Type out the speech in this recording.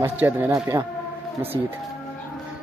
مسجد ویندا پیاں، مسیت۔